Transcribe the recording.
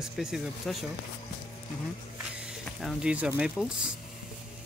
Species of Tasho. And these are maples.